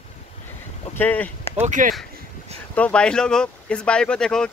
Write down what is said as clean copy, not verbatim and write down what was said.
Okay okay. तो भाई लोगों, इस भाई को देखो।